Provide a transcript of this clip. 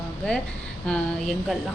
எங்கெல்லாம்.